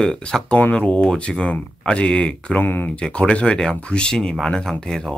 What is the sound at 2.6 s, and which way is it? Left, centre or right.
Speech, left.